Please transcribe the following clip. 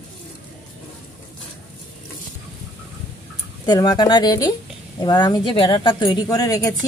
তেল মাখানা রেডি। এবার আমি যে ব্যাটারটা তৈরি করে রেখেছি।